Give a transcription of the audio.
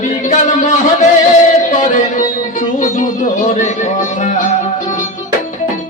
বিকাল মনে পড়ে শুধু তোরে কথা।